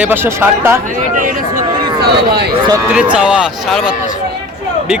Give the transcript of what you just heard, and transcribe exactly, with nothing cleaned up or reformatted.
এ পাশে ষাটটা ছত্রিশ চাওয়া, ষাড় বাচ্চা। বিগ।